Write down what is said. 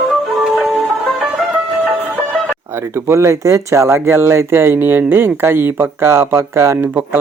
అరటిపళ్ళు అయితే చాలా గెలలు అయితే అయినాయండి. ఇంకా ఈ పక్క ఆ పక్క అన్ని పక్కల.